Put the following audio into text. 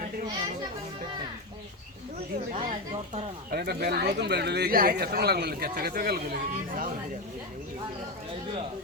আর একটা বেল, নতুন বেল এতক্ষণ লাগলো, কেঁচা কেঁচা গেল।